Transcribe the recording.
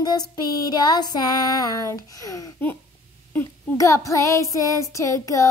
The speed of sound. Got places to go.